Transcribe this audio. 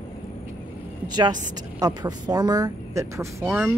Just a performer that performs.